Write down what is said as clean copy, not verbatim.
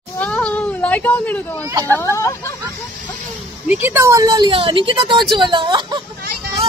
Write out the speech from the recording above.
Like ಆಂಗಡದ Nikhita ವಲ್ಲಲಿಯ Nikhita ತೋಚುವಲ್ಲ.